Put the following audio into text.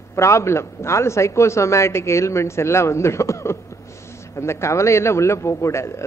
Problem, all psychosomatic ailments எல்லாம் வந்துடும். அந்த கவலையெல்லாம் உள்ளே போகக்கூடாது.